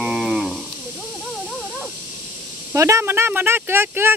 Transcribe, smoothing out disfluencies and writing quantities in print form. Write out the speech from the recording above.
Mở ra, mở ra, mở ra, cửa, cửa.